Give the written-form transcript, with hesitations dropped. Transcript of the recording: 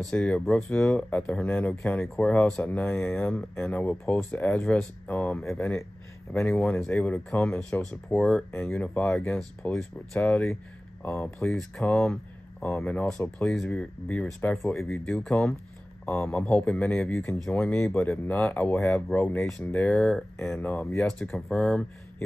City of Brooksville at the Hernando County Courthouse at 9 a.m. And I will post the address if anyone is able to come and show support and unify against police brutality. Please come. And also please be respectful if you do come. I'm hoping many of you can join me, but if not, I will have Rogue Nation there. And yes, to confirm, he